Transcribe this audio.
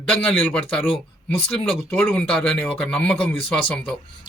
అడ్డంగా నిలబడతారు, ముస్లింలకు తోడు ఉంటారు అనే ఒక నమ్మకం, విశ్వాసంతో.